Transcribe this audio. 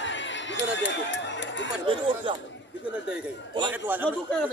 Di gën a dee ko. Benn autre. Di gën a dee kay. Waa étoile. Non, du xeex.